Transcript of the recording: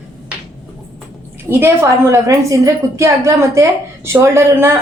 ಇದೇ formula friends. ಅಂದರೆ ಕುತ್ತಿಗೆ ಅಗಲ ಮತ್ತು ಶೋಲ್ಡರ್ನ.